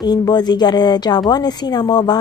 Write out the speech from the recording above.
این بازیگر جوان سینما و